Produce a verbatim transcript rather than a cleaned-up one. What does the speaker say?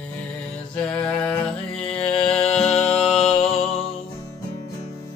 Without you.